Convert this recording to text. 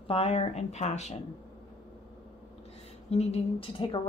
Fire and passion. You need to take a